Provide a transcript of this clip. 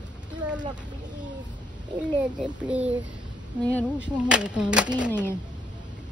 ना ना, प्लीज, ये ले दे प्लीज। नहीं अरुष, वो हमारे काम की ही नहीं है।